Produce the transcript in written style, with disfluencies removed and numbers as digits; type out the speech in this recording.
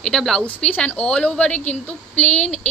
এটা blouse piece and all ওভারে কিন্তু প্লেন।